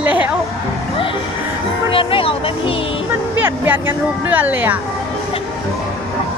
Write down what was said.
แล้ว เงินไม่ออกสักที มันเบียดเบียนกันทุกเดือนเลยอะ